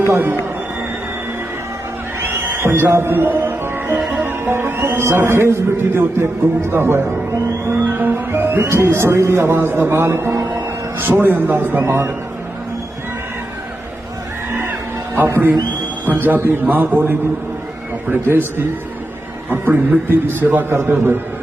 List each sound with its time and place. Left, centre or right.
2.2 s speech: right
7.9 s music: right
9.1 s a man's voice: right
11.1 s a man's voice: right
11.8 s a man's voice: right
15.1 s a man's voice: right